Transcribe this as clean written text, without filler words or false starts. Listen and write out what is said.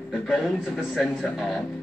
The goals of the center are.